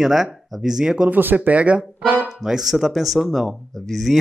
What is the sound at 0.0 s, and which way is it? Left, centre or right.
Speech, centre.